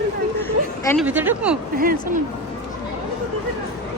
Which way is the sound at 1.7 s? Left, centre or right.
Right.